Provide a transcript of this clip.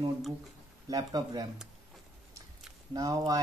Notebook laptop RAM. Now I